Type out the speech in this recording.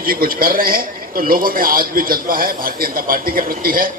जी कुछ कर रहे हैं तो लोगों में आज भी जज्बा है, भारतीय जनता पार्टी के प्रति है।